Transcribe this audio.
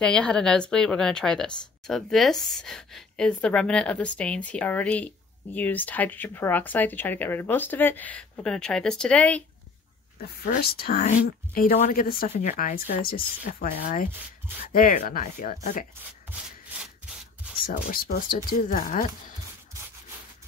Daniel had a nosebleed. We're going to try this. So this is the remnant of the stains. He already used hydrogen peroxide to try to get rid of most of it. We're going to try this today. The first time, and you don't want to get this stuff in your eyes, guys, just FYI. There you go, now I feel it. Okay. So we're supposed to do that.